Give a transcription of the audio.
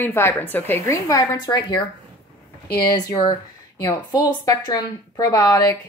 Vibrance. Okay, Green Vibrance right here is your, you know, full spectrum probiotic.